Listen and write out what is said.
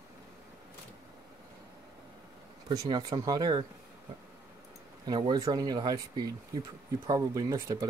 Pushing out some hot air. And it was running at a high speed. You probably missed it, but